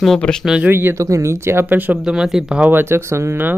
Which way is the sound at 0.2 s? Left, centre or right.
Centre.